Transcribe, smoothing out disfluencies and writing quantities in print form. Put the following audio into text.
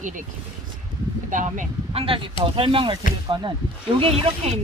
이렇게 돼 있어요. 그 다음에 한 가지 더 설명을 드릴 거는 요게 이렇게.